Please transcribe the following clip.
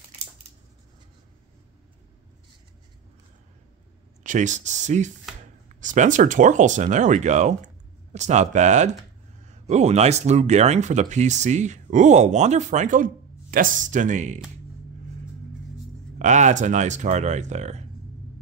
Chase Seath. Spencer Torkelson, there we go. That's not bad. Ooh, nice Lou Gehrig for the PC. Ooh, a Wander Franco Destiny. That's a nice card right there.